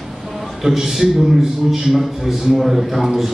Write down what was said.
To će sigurno izvući mrtve iz mora i tamo.